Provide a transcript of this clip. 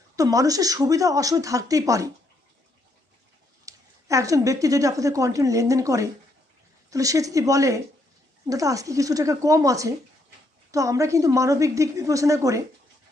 তো মানুষের সুবিধা অসুবিধা থাকতেই পারে। একজন ব্যক্তি যদি আপনাদের কন্টিনিউ লেনদেন করে, তাহলে সে যদি বলে দাদা আজকে কিছু টাকা কম আছে, তো আমরা কিন্তু মানবিক দিক বিবেচনা করে।